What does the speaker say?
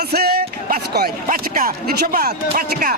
আছে 5 কয় 5 টাকা 305 5 টাকা।